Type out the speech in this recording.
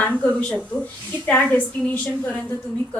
करू शकतो की त्या डेस्टिनेशनपर्यंत तुम्ही.